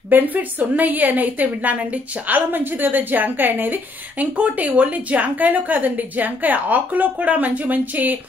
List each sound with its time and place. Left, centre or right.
0.1 s a woman's voice: right
4.4 s a woman's voice: right